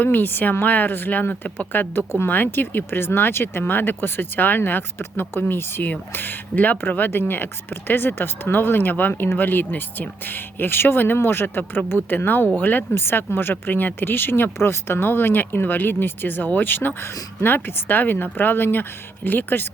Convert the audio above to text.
Комісія має розглянути пакет документів і призначити медико-соціальну експертну комісію для проведення експертизи та встановлення вам інвалідності. Якщо ви не можете прибути на огляд, МСЕК може прийняти рішення про встановлення інвалідності заочно на підставі направлення лікарської.